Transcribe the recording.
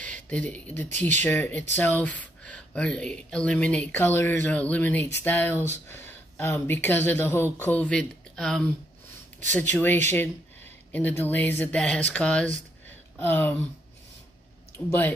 the t-shirt itself, or eliminate colors or eliminate styles because of the whole COVID situation and the delays that that has caused. But